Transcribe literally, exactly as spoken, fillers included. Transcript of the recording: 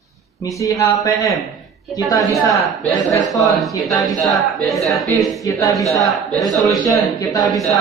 Misi H P M, kita bisa, best response, kita bisa, best service, kita bisa, best solution, kita bisa.